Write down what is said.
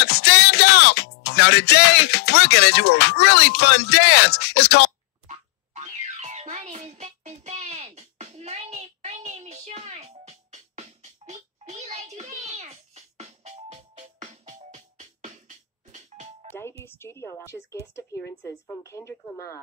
Stand up! Now today, we're gonna do a really fun dance. It's called My name is Ben. My name is Sean. We like to dance. Debut studio album features guest appearances from Kendrick Lamar.